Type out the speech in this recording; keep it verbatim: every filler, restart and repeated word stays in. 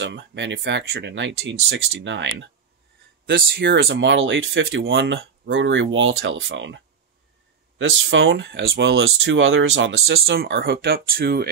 Manufactured in nineteen sixty-nine. This here is a Model eight fifty-one rotary wall telephone. This phone, as well as two others on the system, are hooked up to